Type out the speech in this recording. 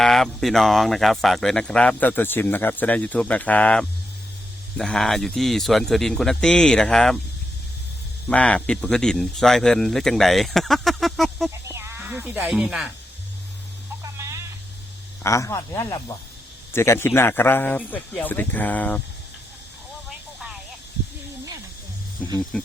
บพี่น้องนะครับ ฝากด้วยนะครับเจ้าตัวชิมนะครับแสดง YouTube นะครับ นะฮะอยู่ที่สวนถั่วดินคุณนัตตี้นะครับ มาปิดปกดินซอยเพลินหรือจังได อยู่ที่ใดนี่น่ะ อ่ะ หอดเฮือนละบ่ เจอกันคลิปหน้าครับ กินก๋วยเตี๋ยว สวัสดีครับ